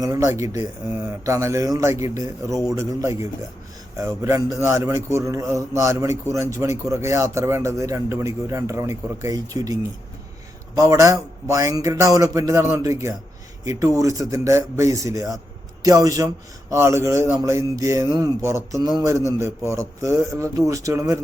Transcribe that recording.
ഉണ്ടാക്കിയിട്ട്, ടണലുകൾ ഉണ്ടാക്കിയിട്ട് റോഡുകൾ ഉണ്ടാക്കി വെക്കുക. ഇപ്പോൾ 2-4 മണിക്കൂർ, 4 മണിക്കൂർ 5 മണിക്കൂറൊക്കെ യാത്ര വേണ്ടത് 2 മണിക്കൂർ 2.5 മണിക്കൂറൊക്കെ ആയി ചുരുങ്ങി. അപ്പോൾ അവിടെ ഭയങ്കര ഡെവലപ്മെൻറ്റ് നടന്നുകൊണ്ടിരിക്കുക ഈ ടൂറിസത്തിന്റെ ബേസിൽ. അത്യാവശ്യം ആളുകൾ നമ്മളെ ഇന്ത്യയിൽ നിന്നും പുറത്തുനിന്നും വരുന്നുണ്ട്, പുറത്ത് ഉള്ള ടൂറിസ്റ്റുകളും വരുന്നുണ്ട്.